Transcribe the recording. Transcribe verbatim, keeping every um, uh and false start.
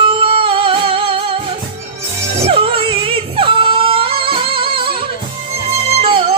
啊，璀璨。